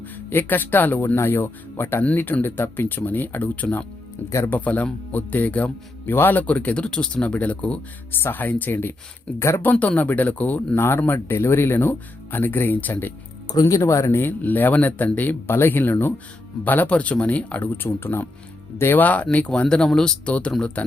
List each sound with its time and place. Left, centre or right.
0.3 s speech: left
6.1 s speech: left
10.8 s speech: left
13.7 s speech: left
14.2 s speech: left